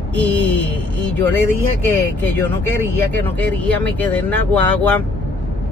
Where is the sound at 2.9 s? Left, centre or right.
Centre.